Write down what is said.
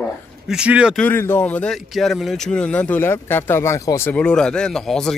3 yil yo 4 yil davomida 2,5 million, 3 milliondan to'lab Kapital bank olsa bo'laveradi. Endi hozir.